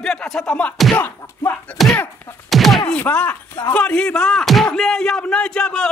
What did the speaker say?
बेटा छ त मार मार करही बा ले अब नहीं जब।